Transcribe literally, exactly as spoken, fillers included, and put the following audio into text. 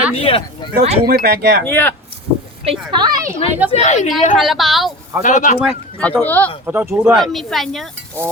เนี่ย เจ้าชู้ไหมแฟนแก เนี่ย ไม่ใช่ไอ้ก็พูดไงคาราบาว เขาเจ้าชู้ไหมเขาเจ้าเขาเจ้าชู้ด้วย มีแฟนเยอะ